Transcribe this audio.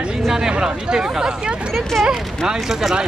みんなね、ほら見てるから。気をつけて。内緒じゃない。